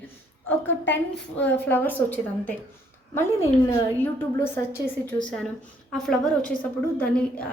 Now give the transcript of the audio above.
ఒక 10 ఫ్లవర్స్ వచ్చేది అంతే. మళ్ళీ నేను యూట్యూబ్లో సెర్చ్ చేసి చూశాను. ఆ ఫ్లవర్ వచ్చేటప్పుడు దాన్ని.